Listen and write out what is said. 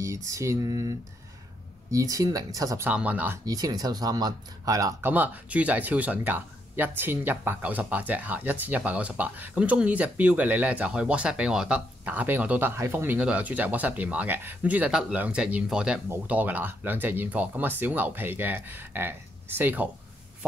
2073蚊啊，2073蚊，係啦。咁啊，豬仔超筍價，1198啫嚇，1198。咁中意呢隻錶嘅你咧，就可以 WhatsApp 俾我又得，打俾我都得。喺封面嗰度有豬仔 WhatsApp 電話嘅。咁豬仔得兩隻現貨啫，冇多噶啦，兩隻現貨。咁啊，小牛皮嘅Seiko。